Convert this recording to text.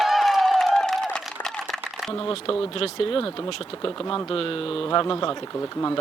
Налаштовували дуже серйозно, тому що з такою командою гарно грати, коли команда.